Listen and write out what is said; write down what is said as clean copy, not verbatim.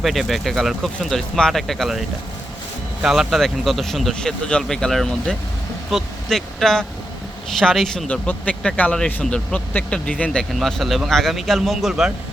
টাইপের একটা কালার, খুব সুন্দর স্মার্ট একটা কালার এটা। কালারটা দেখেন কত সুন্দর, সেদ্ধ জলপাই কালারের মধ্যে। প্রত্যেকটা শাড়ি সুন্দর, প্রত্যেকটা কালারই সুন্দর, প্রত্যেকটা ডিজাইন দেখেন মাশাআল্লাহ। এবং আগামীকাল মঙ্গলবার।